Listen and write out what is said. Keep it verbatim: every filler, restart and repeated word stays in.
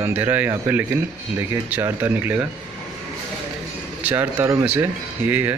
अंधेरा है यहाँ पे, लेकिन देखिए चार तार निकलेगा। चार तारों में से यही है।